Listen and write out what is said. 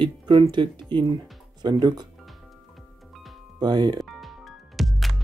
It printed in Windhoek by.